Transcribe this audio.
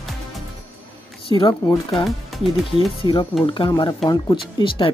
सिरक word का, ये देखिए सिरक वर्ड का हमारा फॉन्ट कुछ इस टाइप।